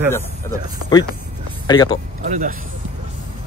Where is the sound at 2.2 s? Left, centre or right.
Right.